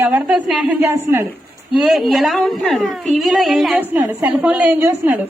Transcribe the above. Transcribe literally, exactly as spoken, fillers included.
ఎవరితో స్నేహం చేస్తున్నాడు, ఏ ఎలా ఉంటున్నాడు, టీవీలో ఏం చేస్తున్నాడు, సెల్ ఫోన్ లో ఏం చేస్తున్నాడు.